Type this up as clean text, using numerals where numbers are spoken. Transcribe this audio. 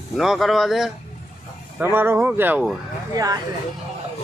ન કરવા દે. તમારું શું કહેવું?